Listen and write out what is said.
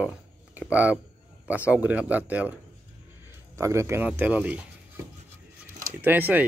Ó, que é pra passar o grampo da tela. Tá grampeando a tela ali. Então é isso aí.